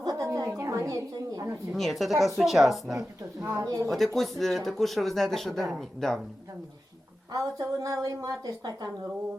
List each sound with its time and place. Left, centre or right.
0.0 s a sound: right
1.7 s speech: centre
3.6 s speech: right
3.8 s speech: centre
7.3 s a woman's voice: right